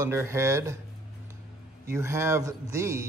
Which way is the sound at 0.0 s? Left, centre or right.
Centre.